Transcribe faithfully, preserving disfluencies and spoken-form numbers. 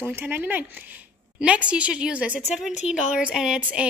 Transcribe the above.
Only ten ninety-nine. Next, you should use this. It's seventeen dollars and it's a